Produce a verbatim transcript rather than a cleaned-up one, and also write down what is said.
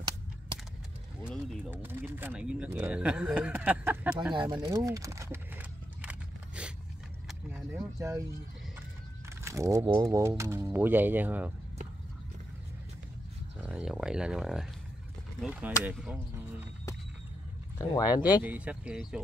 Bộ lưới đi đủ không dính cái này dính cái kia. Coi ngày mình yếu. Ngày yếu chơi. Bủa bủa bủa bủa dây chứ không? À, giờ quậy lên các bạn ơi. Nước hả vậy? Cắn hoài anh chứ. Đi sách kia.